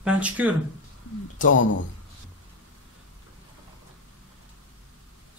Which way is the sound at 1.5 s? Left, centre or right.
Left.